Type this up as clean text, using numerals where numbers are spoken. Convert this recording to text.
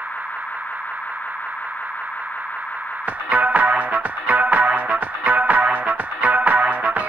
(no speech)